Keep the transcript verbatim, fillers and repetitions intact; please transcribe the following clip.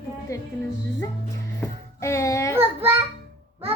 Mutlu ettiniz bizi. Ee, Baba.